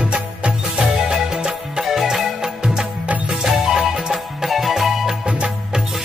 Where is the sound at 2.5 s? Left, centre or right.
Right.